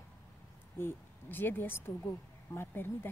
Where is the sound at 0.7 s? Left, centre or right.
Left.